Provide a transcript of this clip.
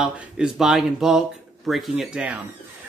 Is buying in bulk, breaking it down.